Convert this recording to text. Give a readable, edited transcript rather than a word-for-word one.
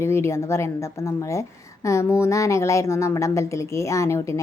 Video എന്ന് പറയുന്നത്. അപ്പോൾ നമ്മൾ 3 ആനകളായിരുന്നു നമ്മുടെ അമ്പലത്തിലേക്ക് ആനയൂട്ടിന്.